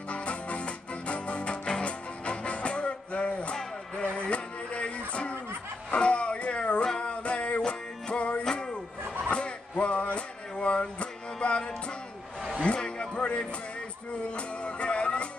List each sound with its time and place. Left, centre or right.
0.1 s music: left
4.0 s a sound: left
5.9 s music: left
8.5 s music: centre
9.3 s music: left
12.6 s a sound: left
14.3 s music: left